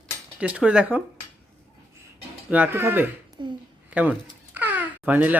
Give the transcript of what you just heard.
Test করে দেখো। তুমি আরেকটু খাবে? কেমন? ফাইনালি।